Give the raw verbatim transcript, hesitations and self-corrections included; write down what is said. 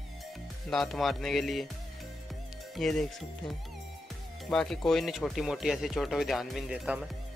दांत मारने के लिए, ये देख सकते हैं। बाकी कोई नहीं, छोटी मोटी ऐसी चोटों पे ध्यान भी नहीं देता मैं।